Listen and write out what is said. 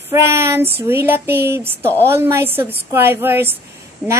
Friends, relatives, to all my subscribers.